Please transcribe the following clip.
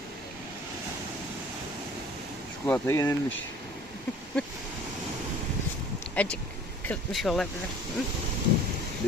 Çikolata yenilmiş. Acık kırpmış olabilir.